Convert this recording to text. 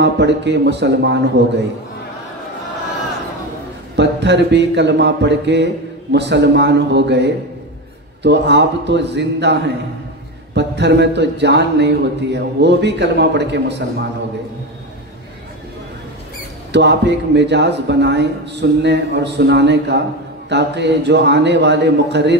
पढ़ के मुसलमान हो गए, पत्थर भी कलमा पढ़ के मुसलमान हो गए। तो आप तो जिंदा हैं, पत्थर में तो जान नहीं होती है, वो भी कलमा पढ़ के मुसलमान हो गए। तो आप एक मिजाज बनाएं सुनने और सुनाने का, ताकि जो आने वाले मुकर्रिर।